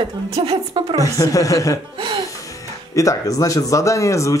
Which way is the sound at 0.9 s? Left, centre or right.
Left.